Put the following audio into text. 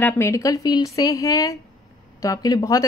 आप medical field से हैं तो आपके लिए बहुत।